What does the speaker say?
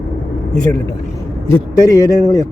ഈ സൈഡിലിട്ടാ. ഇത് ഇത്തരം ഏരിയ നിങ്ങൾ.